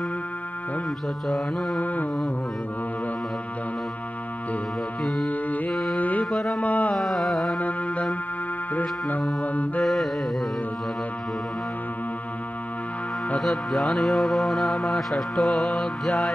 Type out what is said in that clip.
कंसचाणूरमर्दनं देवकी परमानन्दं कृष्णं वन्दे जगद्गुरुम्। अथ ध्यानयोगो नाम षष्ठोऽध्यायः।